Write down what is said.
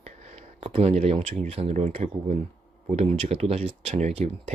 그뿐 아니라 영적인 유산으로 결국은 모든 문제가 또다시 자녀에게.